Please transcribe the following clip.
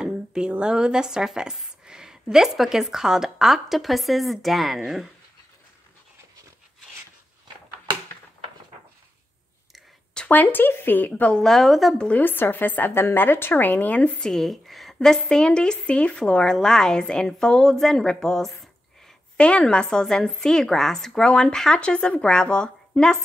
Below the Surface. This book is called Octopus's Den. 20 feet below the blue surface of the Mediterranean Sea, the sandy sea floor lies in folds and ripples. Fan mussels and seagrass grow on patches of gravel nestled